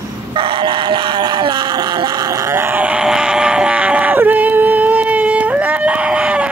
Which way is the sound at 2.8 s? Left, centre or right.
Centre.